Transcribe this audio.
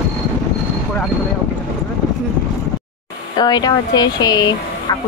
তো এটা হচ্ছে সেই।